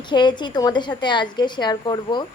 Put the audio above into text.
খেয়েছি তোমাদের সাথে আজকে শেয়ার করব।